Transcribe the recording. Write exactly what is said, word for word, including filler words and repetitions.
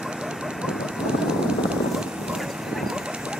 (no speech)